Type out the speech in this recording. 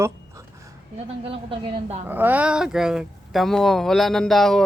Tinatanggalan ko talaga ng dahon. Ah, tamo, wala nang dahon.